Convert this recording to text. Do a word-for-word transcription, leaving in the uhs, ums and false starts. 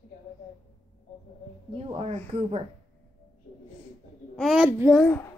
You are a goober.